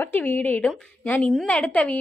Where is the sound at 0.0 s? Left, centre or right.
Left.